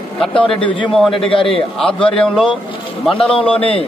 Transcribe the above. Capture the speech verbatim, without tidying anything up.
కట్టంరెడ్డి విజయమోహన్ రెడ్డి గారి ఆధ్వర్యంలో మండలంలోని.